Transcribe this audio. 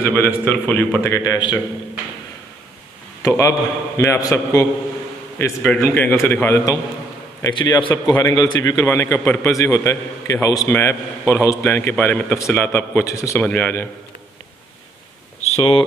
ज़बरदस्त और फुल ऊपर तक अटैच्ड है। तो अब मैं आप सबको इस बेडरूम के एंगल से दिखा देता हूँ। एक्चुअली आप सबको हर एंगल से व्यू करवाने का पर्पज़ ये होता है कि हाउस मैप और हाउस प्लान के बारे में तफसीलात आपको अच्छे से समझ में आ जाएँ। सो।